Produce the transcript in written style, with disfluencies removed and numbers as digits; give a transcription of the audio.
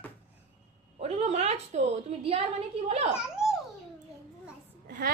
ওগুলো মাছ তো। তুমি ডিয়ার মানে কি বলো? হ্যাঁ।